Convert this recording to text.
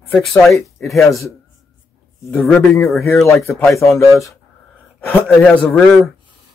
Fixed sight. It has the ribbing here like the Python does. It has a rear.